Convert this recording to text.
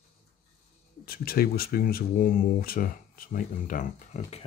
2 tablespoons of warm water to make them damp. Okay.